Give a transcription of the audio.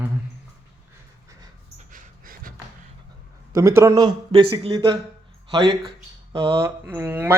तर मित्रांनो, बेसिकली तर हा एक.